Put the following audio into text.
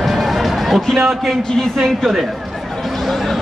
沖縄県知事選挙で。